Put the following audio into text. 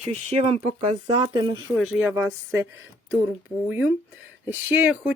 Що ще вам показати? Ну що ж, я вас все турбую. Ще я хочу.